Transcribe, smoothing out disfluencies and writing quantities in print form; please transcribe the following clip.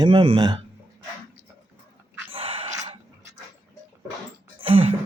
Manman.